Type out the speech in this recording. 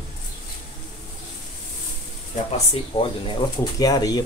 Já passei óleo nela, coloquei areia.